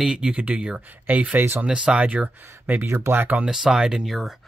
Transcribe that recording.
You could do your A phase on this side, maybe your black on this side, and your